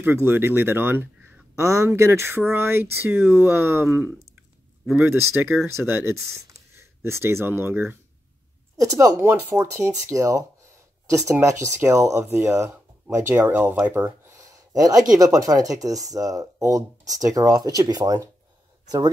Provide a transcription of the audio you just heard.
Super glue to leave that on. I'm gonna try to remove the sticker so that this stays on longer. It's about 1/14 scale, just to match the scale of the my JRL Viper. And I gave up on trying to take this old sticker off. It should be fine. So we're